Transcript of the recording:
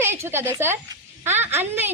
చేయొచ్చు కదా సార్. అన్ని.